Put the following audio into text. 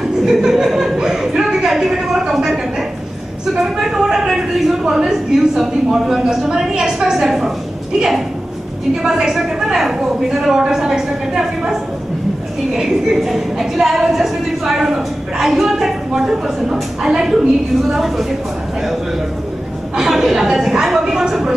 क्योंकि ultimately वो compare करते हैं. So coming back to what I'm trying to tell you, you have to always give something more to your customer and he expects that from you. ठीक है? जिनके पास expect करते हैं ना, वो mineral water सब expect करते हैं आपके पास. ठीक है. Actually, I was just with him, so I don't know. But you are that water person, no? I like to meet you because I have a project for that. I also like to Okay, that's it. I'm working on some project.